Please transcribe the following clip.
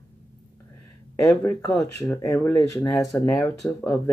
Every culture and religion has a narrative of